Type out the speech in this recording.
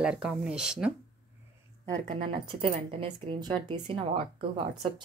Colour combination. ఎవరికన్నా నచ్చితే వెంటనే స్క్రీన్ షాట్ తీసి నా వాట్సాప్.